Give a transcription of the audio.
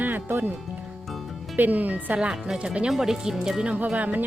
5 ต้น เป็นสลัดเนาะจ้ะ ก็ยังบ่ได้กินจ้ะพี่น้อง เพราะว่ามัน